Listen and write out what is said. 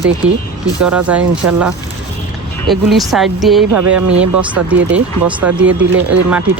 দেখি কি করা যায় ইনশাল্লাহ। এগুলির সাইড দিয়ে এইভাবে আমি বস্তা দিয়ে দিই, বস্তা দিয়ে দিলে মাটিটা।